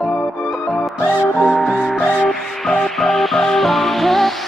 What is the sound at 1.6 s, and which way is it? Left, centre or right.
Music, centre.